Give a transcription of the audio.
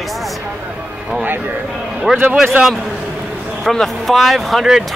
Oh my God. Words of wisdom from the 500